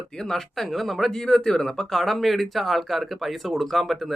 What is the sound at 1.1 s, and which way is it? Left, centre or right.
Speech, left.